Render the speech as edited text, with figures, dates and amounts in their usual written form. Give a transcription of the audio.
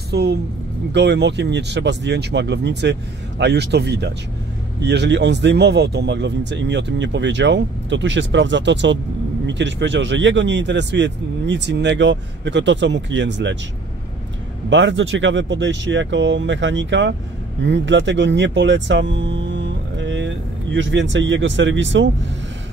Prostu gołym okiem nie trzeba zdjąć maglownicy, a już to widać. I jeżeli on zdejmował tą maglownicę i mi o tym nie powiedział, to tu się sprawdza to, co mi kiedyś powiedział, że jego nie interesuje nic innego, tylko to, co mu klient zleci. Bardzo ciekawe podejście jako mechanika, dlatego nie polecam już więcej jego serwisu.